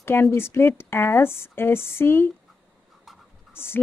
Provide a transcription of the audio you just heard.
can be split as SC